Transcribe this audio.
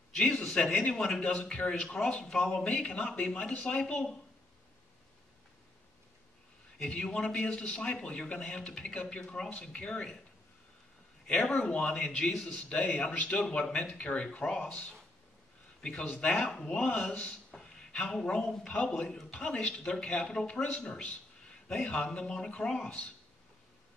Jesus said, anyone who doesn't carry his cross and follow me cannot be my disciple. If you want to be his disciple, you're going to have to pick up your cross and carry it. Everyone in Jesus' day understood what it meant to carry a cross, because that was how Rome punished their capital prisoners. They hung them on a cross.